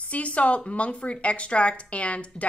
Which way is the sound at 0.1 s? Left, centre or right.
Left.